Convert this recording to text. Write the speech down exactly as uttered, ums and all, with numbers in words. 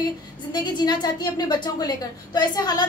ज़िंदगी जीना चाहती है अपने बच्चों को लेकर। तो ऐसे हालात।